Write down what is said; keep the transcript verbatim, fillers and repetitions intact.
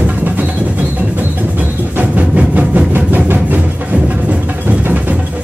(no speech)